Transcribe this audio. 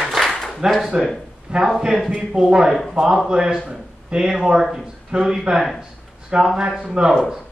Next thing, how can people like Bob Glassman, Dan Harkins, Cody Banks, Scott Maximowicz,